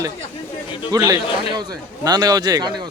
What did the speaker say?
कुठले? नांदगावचे आहे का?